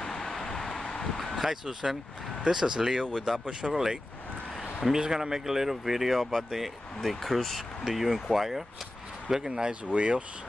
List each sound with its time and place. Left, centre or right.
0.0 s vehicle: centre
1.4 s speech: centre
9.3 s speech: right
9.8 s speech: right